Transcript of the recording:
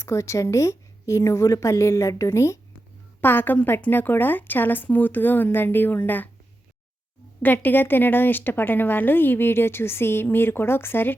చేసుకోవచ్చండి ఈ నువ్వుల పల్లీల లడ్డుని. పాకం పట్టినా కూడా చాలా స్మూత్గా ఉందండి ఉండ. గట్టిగా తినడం ఇష్టపడని వాళ్ళు ఈ వీడియో చూసి మీరు కూడా ఒకసారి.